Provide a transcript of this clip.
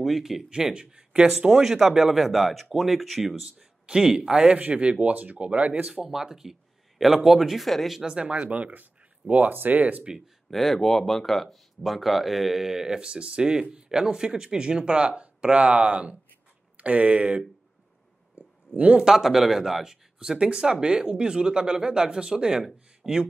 Concluir que, gente, questões de tabela verdade, conectivos, que a FGV gosta de cobrar é nesse formato aqui. Ela cobra diferente das demais bancas, igual a CESP, né, igual a banca FCC. Ela não fica te pedindo para montar a tabela verdade. Você tem que saber o bizu da tabela verdade, professor Denner. E o